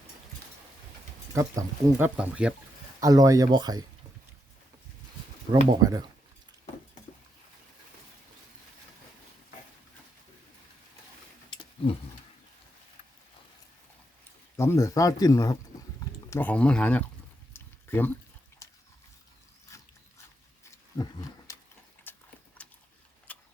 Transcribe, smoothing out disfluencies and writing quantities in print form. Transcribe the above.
กับต๋ำกุ้งกับต๋ำเขียด อร่อยอย่าบอกใผ บ่ต้องบอกใผเด้อ ลำเหลือซาจิ้นนะครับ แล้วของมันหายาก เขียม